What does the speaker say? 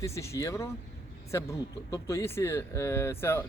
Тисяч євро це бруто. Тобто, якщо ця